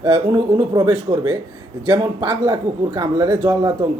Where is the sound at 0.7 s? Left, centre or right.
Centre.